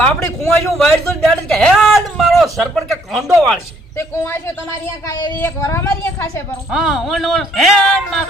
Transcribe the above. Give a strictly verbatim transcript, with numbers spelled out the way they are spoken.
આપણી કુંવારીઓ વાયર તો બેઠી કે હેડ મારો સરપંચ કે કોંડો વાળશે. તે કુંવાસીઓ તમારી અહીંયા ખાય એવી એક વર અમારી અહીંયા ખાશે પરું. હા, ઓન ઓન હે.